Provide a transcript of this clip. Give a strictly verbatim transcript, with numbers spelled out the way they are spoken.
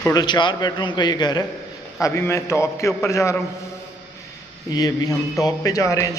Total चार bedroom का ये घर है। अभी मैं टॉप के ऊपर जा रहा हूँ, ये भी हम टॉप पे जा रहे हैं।